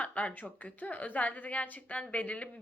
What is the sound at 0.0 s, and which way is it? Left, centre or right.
A woman's voice, left.